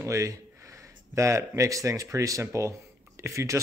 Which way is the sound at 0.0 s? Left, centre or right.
Right.